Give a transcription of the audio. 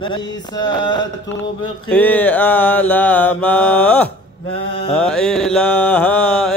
ليس تبقي آلامة. لا إله.